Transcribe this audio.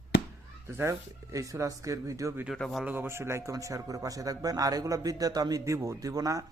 তো যাই হোক, এই ছিল আজকের ভিডিও। ভিডিওটা ভালো লাগে অবশ্যই like, comment, share করে পাশে থাকবেন। আর এগুলো বিদ্যা তো আমি দিব না।